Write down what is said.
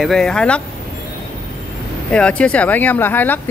Về Hilux thì chia sẻ với anh em là Hilux.